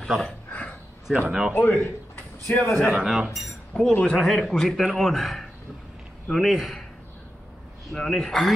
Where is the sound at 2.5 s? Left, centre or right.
Left.